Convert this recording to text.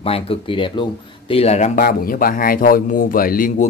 Màn cực kỳ đẹp luôn. Tuy là RAM 3 bộ nhớ 32 thôi, mua về liên quân.